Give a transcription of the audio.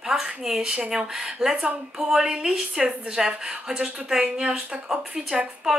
Pachnie jesienią, lecą powoli liście z drzew, chociaż tutaj nie aż tak obficie jak w Polsce.